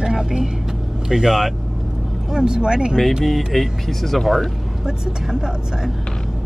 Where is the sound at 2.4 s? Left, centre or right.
Centre.